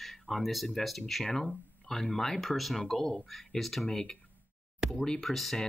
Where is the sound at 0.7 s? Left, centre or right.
Centre.